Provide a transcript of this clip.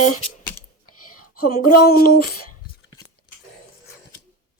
Homegrownów.